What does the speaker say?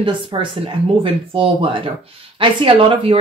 This person and moving forward. I see a lot of you.